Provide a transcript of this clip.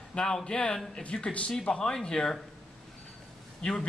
Now again, if you could see behind here, you would